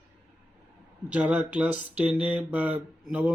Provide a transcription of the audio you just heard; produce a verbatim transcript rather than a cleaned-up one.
যারা ক্লাস টেনে বা নবম।